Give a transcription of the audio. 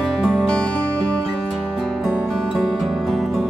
(no speech)